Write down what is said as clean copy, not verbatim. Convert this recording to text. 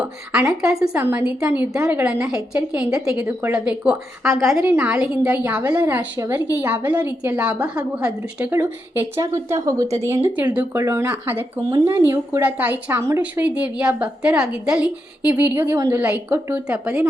ಹಣಕಾಸು ಸಂಬಂಧಿತ ನಿರ್ಧಾರಗಳನ್ನು ಎಚ್ಚರಿಕೆಯಿಂದ ತೆಗೆದುಕೊಳ್ಳಬೇಕು. ಹಾಗಾದರೆ ನಾಳೆಯಿಂದ ಯಾವೆಲ್ಲ ರಾಶಿಯವರಿಗೆ ಯಾವೆಲ್ಲ ರೀತಿಯ ಲಾಭ ಹಾಗೂ ಅದೃಷ್ಟಗಳು ಹೆಚ್ಚಾಗುತ್ತಾ ಹೋಗುತ್ತದೆ ಎಂದು ತಿಳಿದುಕೊಳ್ಳೋಣ. ಅದಕ್ಕೂ ಮುನ್ನ ನೀವು ಕೂಡ ತಾಯಿ ಚಾಮುಂಡೇಶ್ವರಿ ದೇವಿಯ ಭಕ್ತರಾಗಿದ್ದಲ್ಲಿ ಈ ವಿಡಿಯೋಗೆ ಒಂದು ಲೈಕ್ ಕೊಟ್ಟು ತಪ್ಪದೇ.